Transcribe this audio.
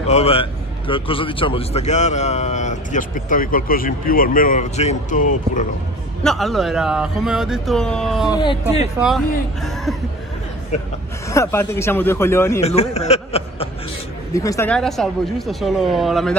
Vabbè, cosa diciamo di sta gara? Ti aspettavi qualcosa in più, almeno l'argento, oppure no? No, allora, come ho detto poco fa, a parte che siamo due coglioni e lui, di questa gara salvo giusto solo la medaglia.